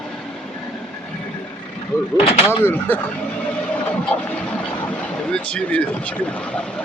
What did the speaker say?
Ne yapıyorsun? Bize çiğ yedik.